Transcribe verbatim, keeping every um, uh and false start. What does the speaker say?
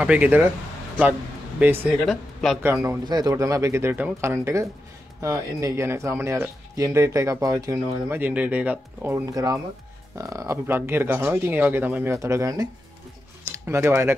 අපේ ගෙදර plug base එකකට ප්ලග් කරන්න ඕන නිසා. එතකොට තමයි අපේ ගෙදරටම කරන්ට් එක එන්නේ. කියන්නේ සාමාන්‍ය අර ජෙනරේටර් එකක් පාවිච්චි කරනවා තමයි. ජෙනරේටර් එකත් ඔන් කරාම අපි ප්ලග් එකට ගහනවා. ඉතින් ඒ වගේ තමයි මේකත් වැඩ ගන්නෙ. මගේ වයර්.